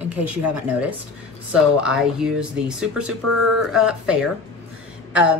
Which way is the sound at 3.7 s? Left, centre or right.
Centre.